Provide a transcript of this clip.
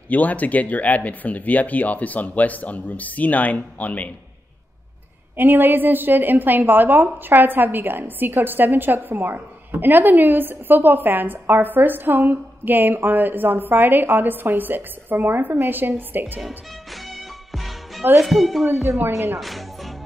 You will have to get your admit from the VIP office on West on room C9 on Main. Any ladies interested in playing volleyball? Tryouts have begun. See Coach Stepanchuk for more. In other news, football fans, our first home game is on Friday, August 26th. For more information, stay tuned. Well, this concludes your morning announcement.